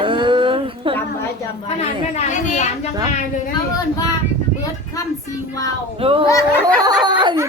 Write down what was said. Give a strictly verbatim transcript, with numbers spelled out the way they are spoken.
อ จำไว้จำไว้ ขนาดแม่นางหลานยังอายเลยนะ เขาเอิ้นว่าเบิดคำซีเวา โอ้ย